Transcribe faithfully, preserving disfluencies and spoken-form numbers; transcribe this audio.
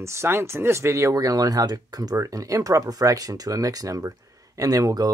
In science, in this video, we're going to learn how to convert an improper fraction to a mixed number, and then we'll go